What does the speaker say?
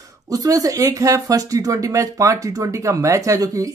उसमें से एक है first T20 match, 5 T20 का मैच है जो कि